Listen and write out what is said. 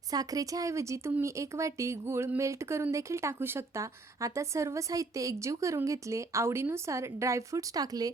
साखरेच्या ऐवजी तुम्ही एक वाटी गूळ मेल्ट करून देखील टाकू शकता. आता सर्व साहित्य एकजीव करून घेतले. आवडीनुसार ड्रायफ्रूट्स टाकले.